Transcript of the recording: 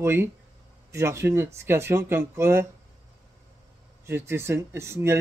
Envoyé. Puis j'ai reçu une notification comme quoi j'ai été signalé.